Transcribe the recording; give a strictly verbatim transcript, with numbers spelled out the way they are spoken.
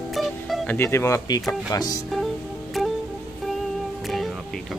Andito yung mga peacock bass. Ayan yung mga peacock.